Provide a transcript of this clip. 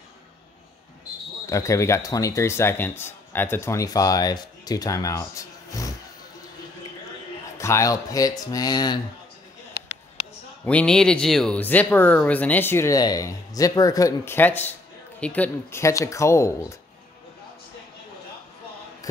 Okay, we got 23 seconds at the 25, 2 timeouts. Kyle Pitts, man. We needed you. Zipper was an issue today. Zipper couldn't catch. He couldn't catch a cold.